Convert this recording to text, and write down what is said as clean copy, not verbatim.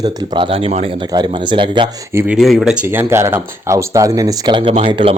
ജീവിതത്തിൽ പ്രാധാന്യമാണ് എന്ന കാര്യം മനസ്സിലാക്കുക. ഈ വീഡിയോ ഇവിടെ ചെയ്യാൻ കാരണം ആ ഉസ്താദിന്റെ നിഷ്കളങ്കമായിട്ടുള്ള